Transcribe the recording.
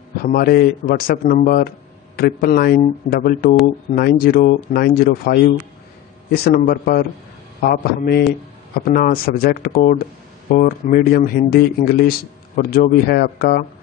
हमारे WhatsApp number 9992290905, इस number पर आप हमें अपना सब्जेक्ट कोड और मीडियम हिंदी, इंग्लिश और जो भी है आपका।